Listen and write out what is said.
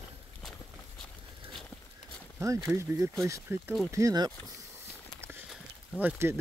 Pine trees be a good place to pick the old tent up. I like to get